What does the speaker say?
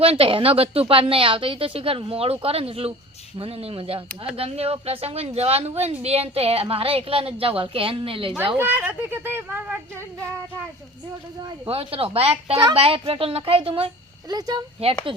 હોય ને તો એનો ગત્તુ પાર નહીં આવતો. એ તો શિખર મોડું કરે ને એટલું મને નહીં મજા આવતી. હવે ગમે એવો પ્રસંગ હોય ને જવાનું હોય ને બેન, તો મારે એકલા જ જવું, હલકે એને નહીં લઈ જાવ. મને ખબર હતી કે તે માર વાટ જોઈને બેઠા છો. લેવડો જવા દે. પવિત્રો બાઈક તમારે બાઈક પેટ્રોલ નખાય તું? એટલે ચમ? હેડ તું.